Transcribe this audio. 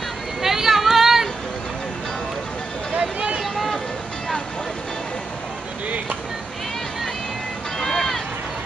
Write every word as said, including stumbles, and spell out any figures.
Here we go, one.